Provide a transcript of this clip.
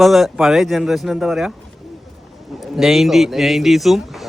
പഴയ ജനറേഷൻ എന്താ പറയാ, 90സും.